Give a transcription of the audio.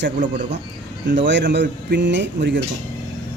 சாக்குள்ள போட்டிருக்கோம். இந்த ஒயர் நம்ம பின்னி முறுக்கியிருக்கோம்.